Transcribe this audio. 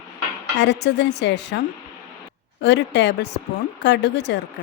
അരച്ചതിന് ശേഷം 1 table spoon കടുക് ചേർക്കണം.